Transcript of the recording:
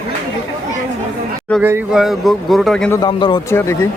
এই গরুটার কিন্তু দাম দর হচ্ছে, দেখি।